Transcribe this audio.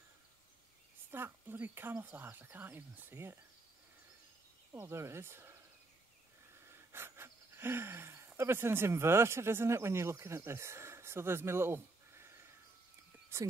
It's that bloody camouflage, I can't even see it. Oh, there it is. Everything's inverted, isn't it, when you're looking at this? So there's my little single.